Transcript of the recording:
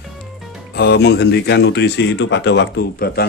Menghentikan nutrisi itu pada waktu batang.